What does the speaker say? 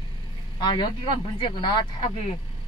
아, 여기가 문제구나. 저기.